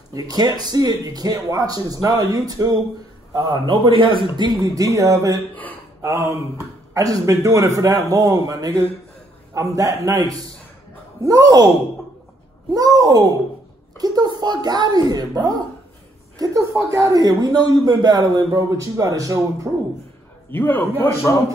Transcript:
You can't see it. You can't watch it. It's not on YouTube. Nobody has a DVD of it. I just been doing it for that long, my nigga. I'm that nice. No. No. Get the fuck out of here, bro. Get the fuck out of here. We know you've been battling, bro, but you got to show and prove. You have a point, bro.